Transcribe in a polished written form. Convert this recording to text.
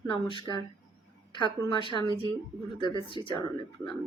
নমস্কার। ঠাকুরমা, স্বামীজি, গুরুদেবের শ্রীচরণে প্রণাম।